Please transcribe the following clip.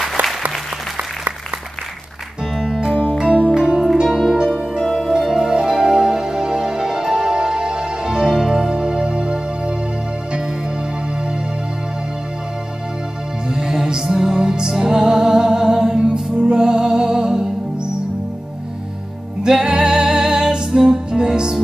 There's no time for us. There's no place.